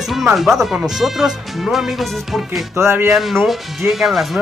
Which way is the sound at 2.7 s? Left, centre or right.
Right.